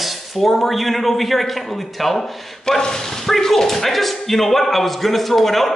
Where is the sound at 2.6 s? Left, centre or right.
Centre.